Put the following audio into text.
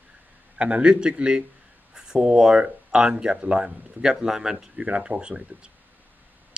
analytically for ungapped alignment. For gapped alignment, you can approximate it.